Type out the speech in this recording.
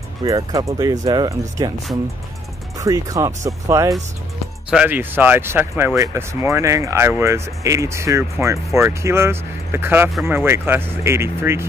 We are a couple days out. I'm just getting some pre-comp supplies. So as you saw, I checked my weight this morning. I was 82.4 kilos. The cutoff for my weight class is 83